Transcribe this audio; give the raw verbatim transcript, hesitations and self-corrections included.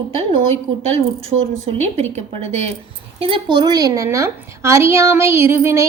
கூட்டல் நோய் கூட்டல் உற்றோர்னு சொல்லி பிரிக்கப்படுது. இது பொருள் என்னன்னா, அறியாமை இருவினை.